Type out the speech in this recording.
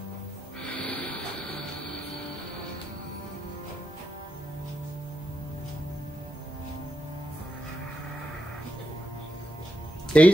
এই।